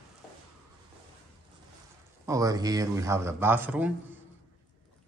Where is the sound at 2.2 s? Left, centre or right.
Centre.